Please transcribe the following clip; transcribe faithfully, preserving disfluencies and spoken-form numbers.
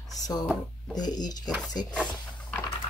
So they each get six.